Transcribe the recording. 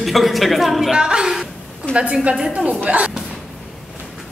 영재가입니다. 감사합니다. 그럼 나 지금까지 했던 거 뭐야?